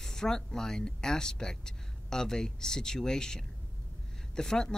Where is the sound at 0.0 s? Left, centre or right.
Centre.